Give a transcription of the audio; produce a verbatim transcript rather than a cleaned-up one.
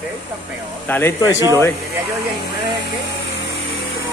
Campeón. Talento de Siloé. Tenía yo diecinueve, ¿qué?